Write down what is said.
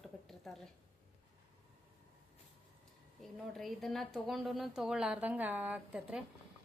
ಬಿಟ್ಟಿರ್ತಾರೆ. ಈಗ ನೋಡ್ರಿ, ಇದನ್ನು ತೊಗೊಂಡು ತೊಗೊಳ್ಳಾರ್ದಂಗೆ ಆಗ್ತೈತ್ರಿ.